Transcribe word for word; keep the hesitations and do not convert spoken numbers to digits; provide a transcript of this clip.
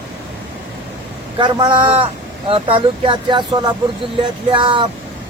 करमाळा अ, तालुक्याच्या सोलापूर जिल्ह्यातल्या.